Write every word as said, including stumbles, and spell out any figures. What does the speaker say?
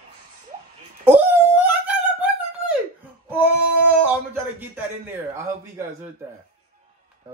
Oh, I got it perfectly. Oh, I'm gonna try to get that in there. I hope you guys heard that.